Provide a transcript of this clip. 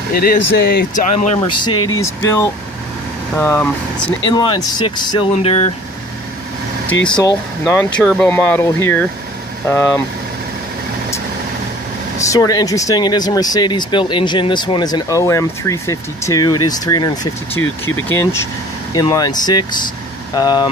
It is a Daimler Mercedes built. It's an inline six-cylinder diesel, non-turbo model here. Sort of interesting, it is a Mercedes built engine. This one is an OM352. It is 352 cubic inch, inline six.